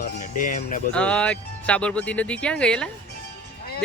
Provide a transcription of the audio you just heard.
ને ડેમ ને બધું. સાબરમતી નદી ક્યાં ગયેલા?